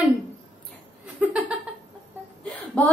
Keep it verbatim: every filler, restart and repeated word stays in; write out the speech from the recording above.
बहुत।